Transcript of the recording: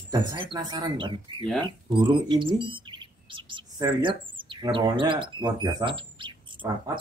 Dan saya penasaran, Pak. Ya. Burung ini saya lihat ngerolnya luar biasa, rapat.